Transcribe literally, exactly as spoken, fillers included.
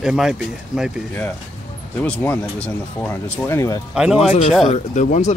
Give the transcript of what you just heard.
It might be. It might be. Yeah. There was one that was in the four hundreds. Well, anyway, the ones I know I checked. that are for the ones that